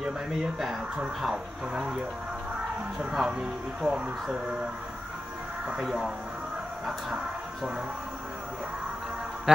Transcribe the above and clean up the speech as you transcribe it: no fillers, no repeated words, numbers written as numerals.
เยอะไหมไม่เยอะแต่ชนเผ่าตรงนั้นเยอะ ชนเผ่ามีอีโก้มูเซอร์ ปากยอ อาข่าโซนนั้น เยอะ และ